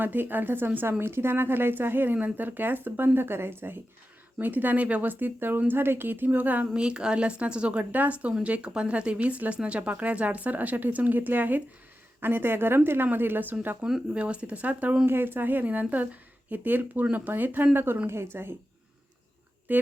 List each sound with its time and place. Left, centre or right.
0.0 s speech: right
6.7 s speech: centre; by 13.7 s right
14.1 s speech: right
15.0 s speech: right
19.7 s speech: right